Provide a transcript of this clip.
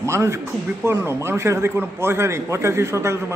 মানুষ খুব বিপন্ন, মানুষের হাতে কোনো পয়সা নেই। 85%।